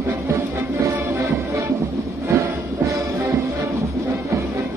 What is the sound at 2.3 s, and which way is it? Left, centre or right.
Music, right.